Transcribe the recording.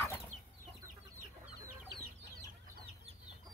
(no speech)